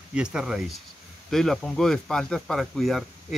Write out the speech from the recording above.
y estas raíces. Entonces la pongo de espaldas para cuidar.